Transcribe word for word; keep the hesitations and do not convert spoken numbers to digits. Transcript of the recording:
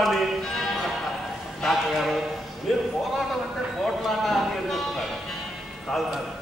Doctor గారు, మీరు పోరాటం అంటే పోట్లాట అని అనుకుంటున్నారు. కాదు కాదు.